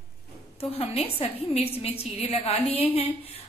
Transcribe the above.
तो हमने सभी मिर्च में चीरे लगा लिए हैं।